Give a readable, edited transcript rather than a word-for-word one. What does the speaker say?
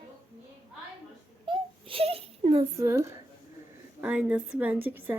Nasıl? Aynası bence güzel.